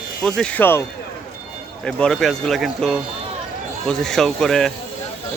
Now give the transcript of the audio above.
2500। এই বড় পেঁয়াজগুলো কিন্তু 2500 করে।